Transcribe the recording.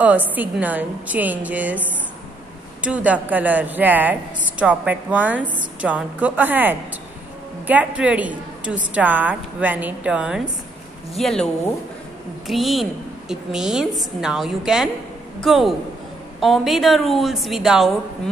A signal changes to the color red, stop at once, don't go ahead. Get ready to start when it turns yellow, green. It means now you can go. Obey the rules without